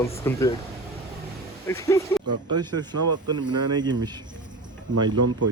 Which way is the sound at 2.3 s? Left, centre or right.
Right.